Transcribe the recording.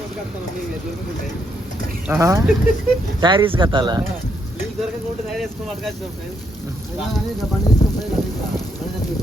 తయారు తీసుకొత్తాలా? నీళ్ళు దొరకకుండా తయారు చేసుకుని పట్టుకొచ్చినాం ఫ్రెండ్స్. బండి తీసుకుని.